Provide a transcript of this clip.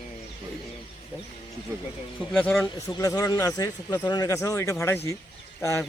শুক্লাচরণ আছে, শুক্লাচরণের কাছেও এটা ভাড়াইছি। তার।